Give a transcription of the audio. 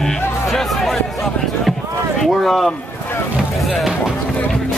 Just for this opportunity. We're